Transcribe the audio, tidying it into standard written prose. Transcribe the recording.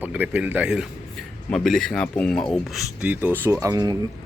Pag-refill dahil mabilis nga pong maubos dito. So ang